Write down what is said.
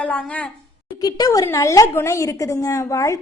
கிட்ட ஒரு நல்ல குணம் இருக்குதுங்க.